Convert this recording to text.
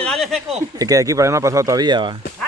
Dale, seco. Es que de aquí para allá no ha pasado todavía, va.